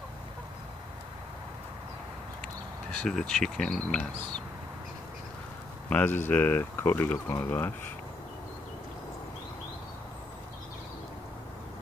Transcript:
This is the chicken Maz. Maz is a colleague of my wife.